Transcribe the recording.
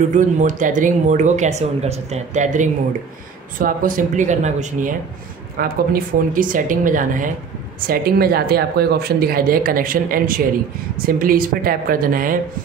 Bluetooth mode tethering mode को कैसे on कर सकते हैं, टेथरिंग मोड। सो आपको सिंपली करना कुछ नहीं है, आपको अपनी फ़ोन की सेटिंग में जाना है। सेटिंग में जाते ही आपको एक ऑप्शन दिखाई देगा connection and sharing, simply इस पर टैप कर देना है।